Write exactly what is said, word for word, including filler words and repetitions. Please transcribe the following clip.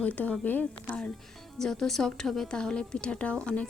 হতে হবে, আর যত সফট হবে তাহলে পিঠাটাও অনেক।